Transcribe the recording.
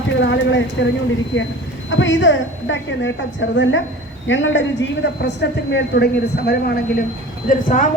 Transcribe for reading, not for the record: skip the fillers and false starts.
ആളുകളെ തിരഞ്ഞുകൊണ്ടിരിക്കുകയാണ്. അപ്പോൾ ഇത് ഉണ്ടാക്കിയ നേട്ടം ചെറുതല്ല. ഞങ്ങളുടെ ഒരു ജീവിത പ്രശ്നത്തിന്മേൽ തുടങ്ങിയൊരു സമരമാണെങ്കിലും ഇതൊരു